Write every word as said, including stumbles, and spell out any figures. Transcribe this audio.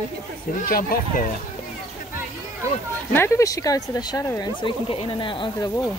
Did he jump off there? Maybe we should go to the shadow room so we can get in and out over the wall.